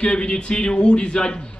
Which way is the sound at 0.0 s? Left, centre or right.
Left.